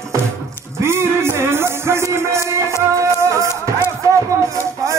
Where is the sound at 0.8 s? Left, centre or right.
Right.